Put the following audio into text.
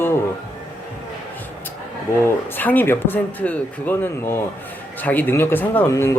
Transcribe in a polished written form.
뭐 상위 몇 퍼센트 그거는 뭐 자기 능력과 상관없는.